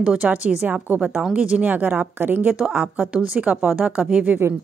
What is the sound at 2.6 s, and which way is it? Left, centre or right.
A woman's voice, centre.